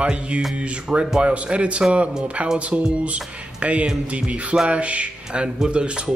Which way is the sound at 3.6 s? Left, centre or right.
Right.